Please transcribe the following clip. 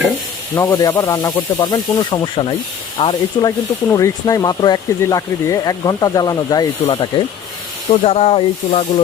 নগদে আবার রান্না করতে পারবেন, কোনো সমস্যা নাই। আর এই চুলায় কিন্তু কোনো রিস্ক নাই, মাত্র 1 কেজি লাকড়ি দিয়ে 1 ঘন্টা জ্বালানো যায় এই চুলাটাকে। তো যারা এই চুলাগুলো